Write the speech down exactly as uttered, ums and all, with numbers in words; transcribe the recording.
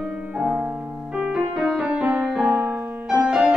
(no speech)